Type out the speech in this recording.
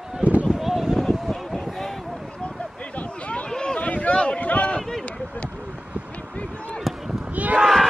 Yeah!